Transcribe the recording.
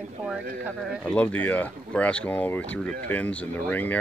Forward to cover it. I love the brass going all the way through the pins and the ring there.